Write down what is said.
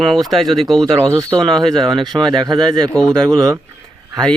অবস্থায় যদি কবুতর অসুস্থও না হয়ে যায়, অনেক সময় দেখা যায় যে কবুতরগুলো হারিয়ে।